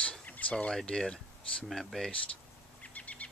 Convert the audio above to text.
That's all I did, cement based.